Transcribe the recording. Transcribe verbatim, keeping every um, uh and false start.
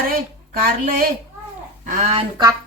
आहे, कारलं आहे आणि काक.